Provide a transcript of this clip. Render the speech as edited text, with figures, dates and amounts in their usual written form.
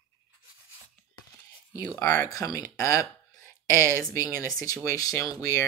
You are coming up as being in a situation where